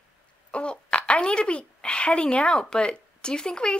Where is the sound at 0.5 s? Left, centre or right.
Centre.